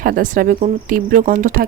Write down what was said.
সাদা স্রাবে কোনো তীব্র গন্ধ থাকে।